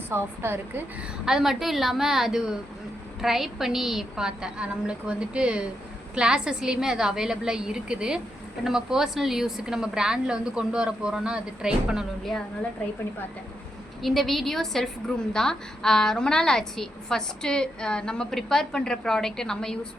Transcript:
சாஃப்டாக இருக்குது. அது மட்டும் இல்லாமல் அது ட்ரை பண்ணி பார்த்தேன். நம்மளுக்கு வந்துட்டு கிளாஸஸ்லேயுமே அது அவைலபிளாக இருக்குது. பட் நம்ம பர்சனல் யூஸுக்கு நம்ம பிராண்டில் வந்து கொண்டு வர போகிறோன்னா அது ட்ரை பண்ணணும் இல்லையா? அதனால் ட்ரை பண்ணி பார்த்தேன். இந்த video self groom தான். ரொம்ப நாள் ஆச்சு. ஃபஸ்ட்டு நம்ம ப்ரிப்பேர் பண்ணுற ப்ராடக்ட்டை நம்ம யூஸ்.